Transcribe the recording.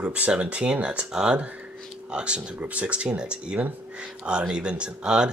Group 17, that's odd. Oxygen's in group 16, that's even. Odd and even's and odd.